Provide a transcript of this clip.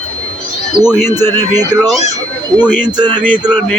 ఊహించని రీతిలో.